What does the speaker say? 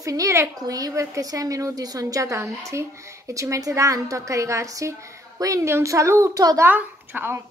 Finire qui perché 6 minuti sono già tanti e ci mette tanto a caricarsi. Quindi un saluto da... Ciao.